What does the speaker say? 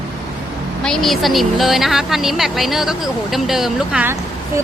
ไม่มีสนิมเลยนะคะ คันนี้แม็กไลเนอร์ก็คือโอ้โหเดิมๆ ลูกค้าซื้อ